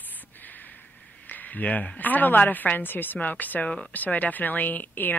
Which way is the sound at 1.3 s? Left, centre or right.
Left.